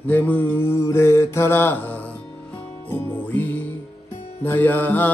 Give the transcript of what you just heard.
眠れたら思い悩。